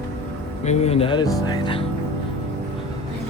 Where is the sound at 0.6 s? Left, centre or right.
Left.